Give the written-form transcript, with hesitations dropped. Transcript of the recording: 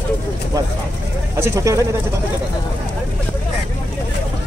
बस, असे छोटे होते नाही, त्याचे दोन तुकडे.